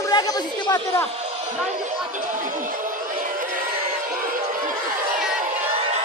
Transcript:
रह गया बस इसके बाद तेरा।